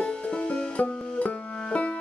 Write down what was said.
(no speech)